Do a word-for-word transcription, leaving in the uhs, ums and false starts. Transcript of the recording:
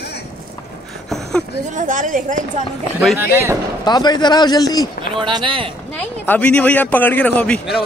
जो जो नजारे देख रहा है इंसानों के। भाई पापा इधर आओ जल्दी। नहीं अभी नहीं भैया, पकड़ के रखो अभी।